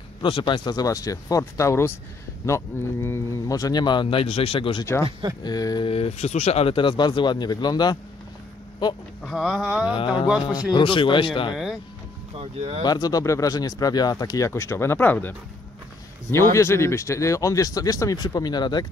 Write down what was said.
Proszę Państwa, zobaczcie, Ford Taurus. No, może nie ma najlżejszego życia w Przysusze, ale teraz bardzo ładnie wygląda. O! Aha, tak łatwo się nie ruszyłeś, dostaniemy. Tak. Tak jest. Bardzo dobre wrażenie sprawia takie jakościowe, naprawdę. Nie uwierzylibyście. On, wiesz co mi przypomina, Radek?